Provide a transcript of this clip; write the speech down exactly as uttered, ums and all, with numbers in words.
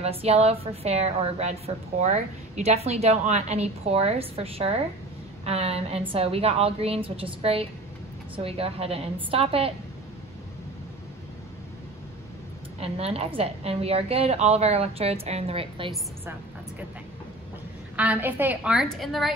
Us yellow for fair or red for poor. You definitely don't want any pores for sure. Um, and so we got all greens, which is great. So we go ahead and stop it and then exit. And we are good. All of our electrodes are in the right place, so that's a good thing. Um, if they aren't in the right